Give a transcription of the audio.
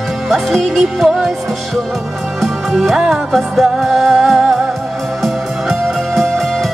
Последний поезд ушел, я опоздал.